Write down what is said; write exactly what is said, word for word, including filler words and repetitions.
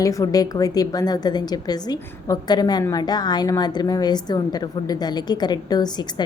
మళ్ళీ ఫుడ్ ఎక్కువైతే ఇబ్బంది అవుతుందని చెప్పేసి ఒక్కరమే అనమాట, ఆయన మాత్రమే వేస్తూ ఉంటారు ఫుడ్ దానికి. Correct six.